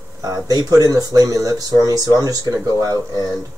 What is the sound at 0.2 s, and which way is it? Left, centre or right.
Speech, right.